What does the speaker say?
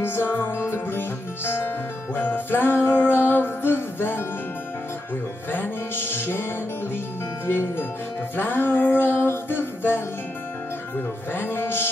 On the breeze. Well, the flower of the valley will vanish and leave, yeah. The flower of the valley will vanish.